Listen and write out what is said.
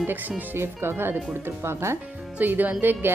Induction ஷேஃப்காக அது கொடுத்துருப்பாங்க. So இது வந்து.